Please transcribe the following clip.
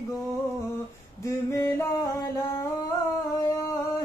गोद में लाल आया।